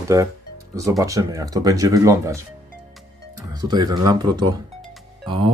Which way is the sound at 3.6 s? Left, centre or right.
Centre.